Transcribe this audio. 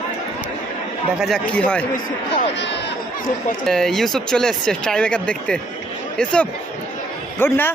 দেখা যাক কি হয়। ইউসুফ চলে এসছে ট্রাইবেকার দেখতে। ইউসুফ, গুড না?